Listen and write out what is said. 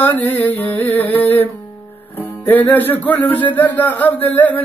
Êne ji kul û ji derda ev dilê min.